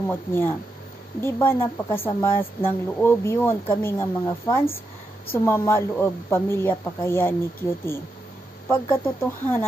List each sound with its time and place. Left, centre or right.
0.1 s a woman's voice: centre